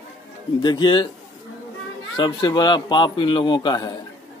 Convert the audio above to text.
देखिए, सबसे बड़ा पाप इन लोगों का है।